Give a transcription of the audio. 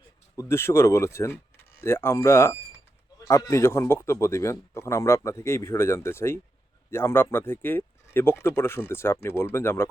উদ্দেশ্য করে বলেছেন যে আপনি যখন বক্তব্য দিবেন তখন আমরা আপনার থেকে এই বিষয়টা জানতে চাই, যে আমরা আপনার থেকে এই বক্তব্যটা শুনতে চাই, আপনি বলবেন যে আমরা।